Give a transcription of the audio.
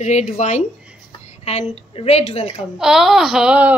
Red wine and red welcome. Aha.